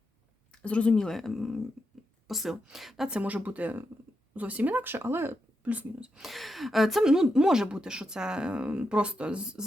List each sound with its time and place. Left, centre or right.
0.5 s a woman's voice: left; by 3.1 s centre
3.1 s speech: right
5.6 s speech: right
6.2 s a woman's voice: centre